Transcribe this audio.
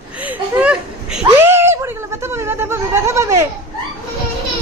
এই পড়ে গেল, ব্যথা পাবে, ব্যথা পাবে, ব্যথা পাবে।